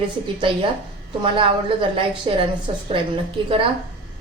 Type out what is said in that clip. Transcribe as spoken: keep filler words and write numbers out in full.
Recipe तयार. तुम्हाला आवडलं तर लाईक, शेअर आणि सबस्क्राईब नक्की करा.